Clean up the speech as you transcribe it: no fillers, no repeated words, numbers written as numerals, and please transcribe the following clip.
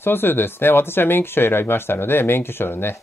そうするとですね、私は免許証を選びましたので、免許証のね、